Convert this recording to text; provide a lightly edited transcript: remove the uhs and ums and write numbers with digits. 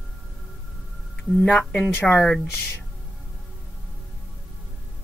Not in charge.